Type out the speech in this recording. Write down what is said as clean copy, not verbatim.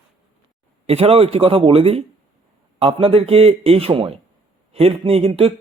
এছাড়াও একটি কথা বলে দিই, আপনাদেরকে এই সময় হেলথ নিয়ে কিন্তু